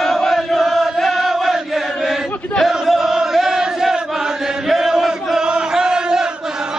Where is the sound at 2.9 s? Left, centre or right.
Centre.